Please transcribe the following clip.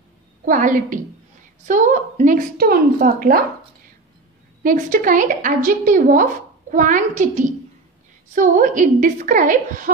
Quality. So next one பார்க்கலாம். Next kind, adjective of quantity. So it describe.